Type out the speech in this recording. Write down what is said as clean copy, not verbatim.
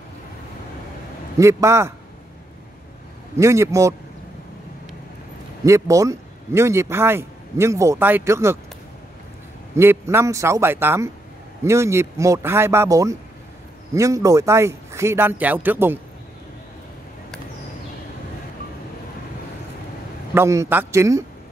Nhịp 3 như nhịp 1. Nhịp 4 như nhịp 2 nhưng vỗ tay trước ngực. Nhịp 5, 6, 7, 8 như nhịp 1, 2, 3, 4 nhưng đổi tay khi đan chéo trước bụng. Động tác 9.